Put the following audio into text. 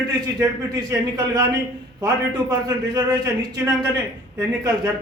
ZPTC ఎన్నికలు కానీ 42% reservation ఇచ్చినాకనే ఎన్నికలు.